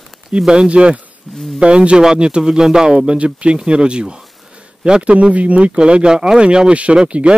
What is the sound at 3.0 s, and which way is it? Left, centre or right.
Speech, right.